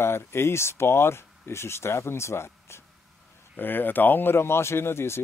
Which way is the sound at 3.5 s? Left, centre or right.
Left.